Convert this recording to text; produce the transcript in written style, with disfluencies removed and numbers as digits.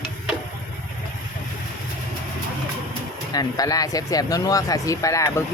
อันปลาร้าแซ่บๆ นัวๆ ค่ะ สีปลาร้าเบิ่ง